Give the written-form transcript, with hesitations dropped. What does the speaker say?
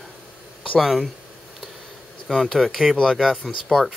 clone. It's going to a cable I got from Spark.